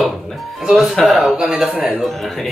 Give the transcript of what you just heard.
ね。そうしたらお金出せないぞ。